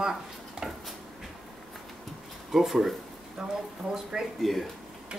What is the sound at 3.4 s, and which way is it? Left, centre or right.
Speech, right.